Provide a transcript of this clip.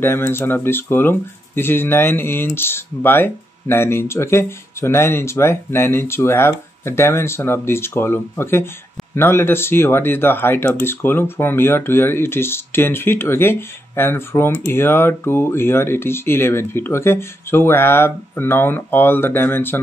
Dimension of this column, this is 9 inch by 9 inch. Okay, so 9 inch by 9 inch we have the dimension of this column. Okay, now let us see what is the height of this column. From here to here it is 10 feet. Okay, and from here to here it is 11 feet. Okay, so we have known all the dimension.